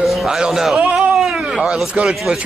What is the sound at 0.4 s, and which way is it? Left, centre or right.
Speech, centre.